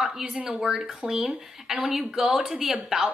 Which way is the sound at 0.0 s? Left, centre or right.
Centre.